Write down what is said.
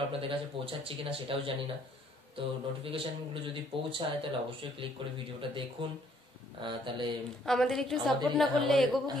আপনাদের কাছে পৌঁছাচ্ছে কিনা সেটাও জানি না। তো নোটিফিকেশনগুলো যদি পৌঁছায় তাহলে অবশ্যই ক্লিক করে ভিডিওটা দেখুন। তাহলে আমাদের একটু সাপোর্ট না করলে এগোবো।